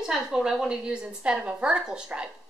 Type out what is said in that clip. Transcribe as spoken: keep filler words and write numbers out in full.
Times what I want to use instead of a vertical stripe.